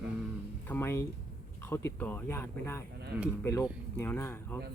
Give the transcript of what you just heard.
ทำไมเขาติดต่อญาติไม่ได้ที่ไปรบแนวหน้าเขา